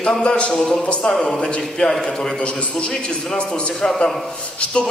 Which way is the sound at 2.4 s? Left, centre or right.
Left.